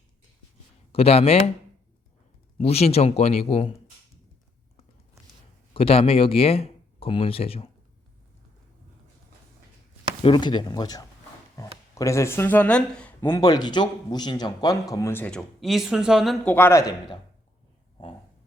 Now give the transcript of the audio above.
그 다음에 무신정권이고, 그 다음에 여기에 건문세조. 이렇게 되는 거죠. 그래서 순서는 문벌귀족, 무신정권, 건문세조. 이 순서는 꼭 알아야 됩니다.